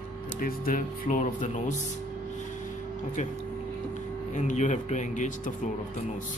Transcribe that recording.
That is the floor of the nose. Okay, and you have to engage the floor of the nose.